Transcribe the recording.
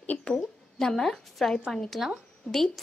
இப்போது நம்ம ஃப்ரை பண்ணிக்கலாம். டீப்.